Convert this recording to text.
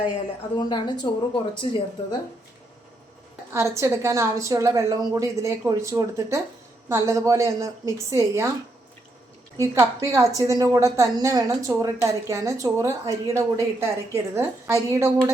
ആയാൽ. അതുകൊണ്ടാണ് ചോറ് കുറച്ച് ചേർത്തത്. അരച്ചെടുക്കാൻ ആവശ്യമുള്ള വെള്ളവും കൂടി ഇതിലേക്ക് ഒഴിച്ചു കൊടുത്തിട്ട് നല്ലതുപോലെ ഒന്ന് മിക്സ് ചെയ്യാം. ഈ കപ്പി കാച്ചിയതിന്റെ കൂടെ തന്നെ വേണം ചോറിട്ട് അരയ്ക്കാൻ. ചോറ് അരിയുടെ കൂടെ ഇട്ട് അരയ്ക്കരുത്. അരിയുടെ കൂടെ.